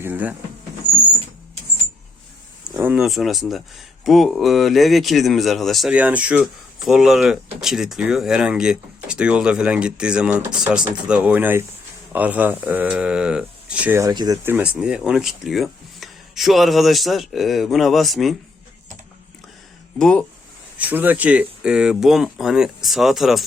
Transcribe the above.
Şekilde. Ondan sonrasında bu levye kilidimiz arkadaşlar. Yani şu kolları kilitliyor. Herhangi işte yolda falan gittiği zaman sarsıntıda oynayıp arka şey hareket ettirmesin diye onu kilitliyor. Şu arkadaşlar, buna basmayayım. Bu şuradaki bom hani sağ taraf.